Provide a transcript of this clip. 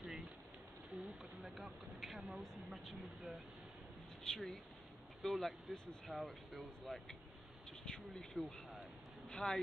Tree. Ooh, got the leg up, got the camera, obviously matching with the tree. I feel like this is how it feels like to truly feel high. High.